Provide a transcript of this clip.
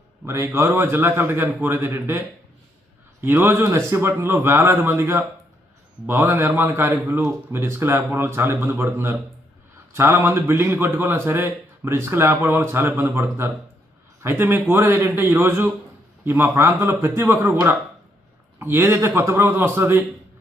మరి గౌరవ జిల్లా కలెక్టర్ గారిని కోరేది ఏంటంటే, ఈరోజు నర్సీపట్నంలో వేలాది మందిగా భవన నిర్మాణ కార్మికులు మీరు ఇసుక లేకపోవడం వల్ల చాలా ఇబ్బంది పడుతున్నారు. చాలామంది బిల్డింగ్లు కట్టుకోవాలన్నా సరే మరి ఇసుక లేకపోవడం వల్ల చాలా ఇబ్బంది పడుతున్నారు. అయితే మేము కోరేది ఏంటంటే, ఈరోజు ఈ మా ప్రాంతంలో ప్రతి ఒక్కరు కూడా ఏదైతే కొత్త ప్రభుత్వం వస్తుంది.